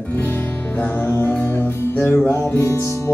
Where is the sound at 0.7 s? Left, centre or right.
Left.